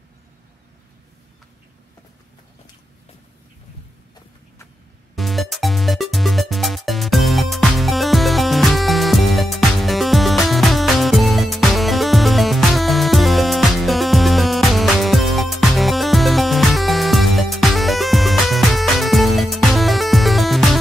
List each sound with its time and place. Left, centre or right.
5.1 s music: centre